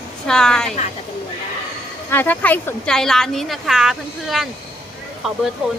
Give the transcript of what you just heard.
ใช่ น่าจะผ่าจากจำนวนได้ ถ้าใครสนใจร้านนี้นะคะ เพื่อนๆ ขอเบอร์โทร